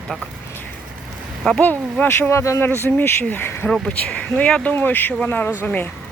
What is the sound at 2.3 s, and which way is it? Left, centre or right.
Speech, left.